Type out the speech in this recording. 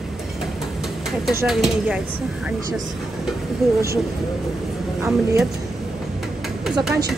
Это жареные яйца. Они сейчас выложат омлет. Заканчиваем.